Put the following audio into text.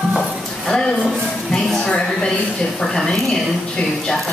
Hello. Thanks for everybody for coming and to Jeff.